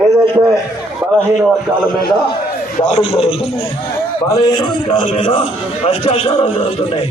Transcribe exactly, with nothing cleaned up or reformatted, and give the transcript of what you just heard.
ఏదైతే బలహీన వర్గాల మీద దాడులు జరుగుతున్నాయి, బలహీన వర్గాల మీద అత్యాచారాలు జరుగుతున్నాయి.